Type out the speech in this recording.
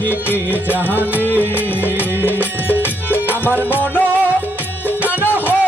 কে জানে। আমার মন প্রাণ।